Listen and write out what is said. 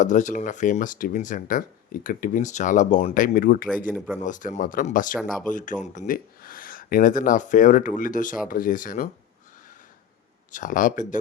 భద్రాచలంలో famous tiffin centre. ఇక్కడ tiffins చాలా బాగుంటాయి. మీరు కూడా ట్రై చేయండి ఎప్పుడైనా వస్తే మాత్రం. బస్ స్టాండ్ ఆపోజిట్లో ఉంటుంది. నేనైతే నా ఫేవరెట్ ఉల్లి దోశ ఆర్డర్ చేశాను. చాలా పెద్దగా.